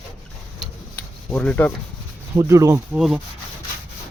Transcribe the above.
1 litre ஊற்றி விடுவோம், போதும்.